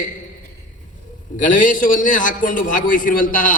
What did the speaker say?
ಗಣವೇಶವನ್ನೇ ಹಾಕ್ಕೊಂಡು ಭಾಗವಹಿಸಿರುವಂತಹ.